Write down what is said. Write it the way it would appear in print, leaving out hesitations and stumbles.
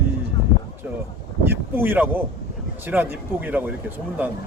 잇뽕이라고, 진안 잇뽕이라고 이렇게 소문난.